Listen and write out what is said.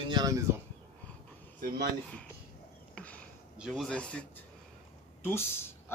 À la maison. C'est magnifique. Je vous incite tous.